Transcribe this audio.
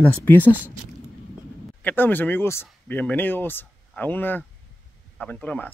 Las piezas. ¿Qué tal, mis amigos? Bienvenidos a una aventura más.